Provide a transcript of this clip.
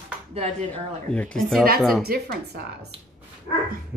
That I did earlier. And Y aquí está otra. see, that's A different size.